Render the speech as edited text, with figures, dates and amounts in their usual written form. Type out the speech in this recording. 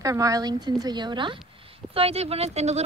From Arlington Toyota. So I did want to send a little